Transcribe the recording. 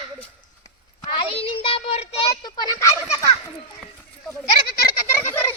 ಹಾಲಿನಿಂದ ಬರುತ್ತೆ ತುಪ್ಪನ.